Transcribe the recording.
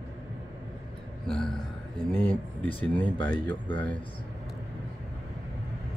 Nah, ini di sini Bayo guys.